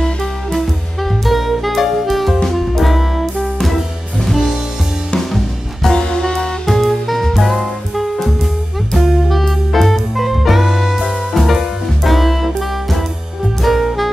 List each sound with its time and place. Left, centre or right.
0.0 s music: centre
5.3 s music: centre
5.9 s music: centre
6.6 s music: centre